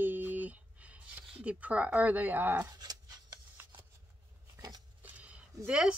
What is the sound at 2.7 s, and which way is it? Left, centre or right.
Dog, right.